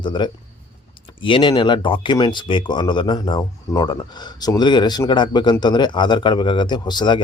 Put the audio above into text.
ಅಂತಂದರೆ ಏನೇನೆಲ್ಲ ಡಾಕ್ಯುಮೆಂಟ್ಸ್ ಬೇಕು ಅನ್ನೋದನ್ನು ನಾವು ನೋಡೋಣ. ಸೊ ಮೊದಲಿಗೆ ರೇಷನ್ ಕಾರ್ಡ್ ಹಾಕಬೇಕಂತಂದರೆ ಆಧಾರ್ ಕಾರ್ಡ್ ಬೇಕಾಗುತ್ತೆ. ಹೊಸದಾಗಿ.